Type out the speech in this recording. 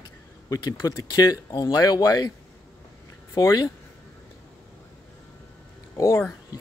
We can put the kit on layaway for you, or you